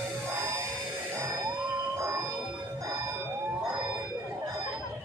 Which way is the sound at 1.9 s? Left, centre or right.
Right.